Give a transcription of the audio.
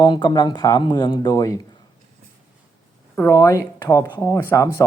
องกำลังผาเมืองโดย ร้อยทพ.